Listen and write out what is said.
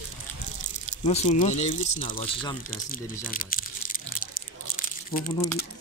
Nasıl onlar? Deneyebilirsin abi. Açacağım bir tanesini, deneyeceğim zaten. Bunu.